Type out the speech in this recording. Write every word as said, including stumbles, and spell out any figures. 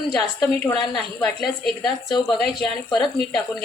जास्त मीठ होणार नाही. वाटल्यास एकदा चव बघायची आणि परत मीठ टाकून.